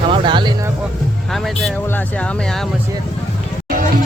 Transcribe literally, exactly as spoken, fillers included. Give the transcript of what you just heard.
આમ આપણે હાલી નાખો, સામે તે ઓલા છે, આમે આમ છે.